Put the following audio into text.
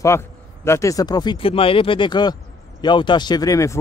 Fac, dar trebuie să profit cât mai repede că ia uitați ce vreme frumoasă.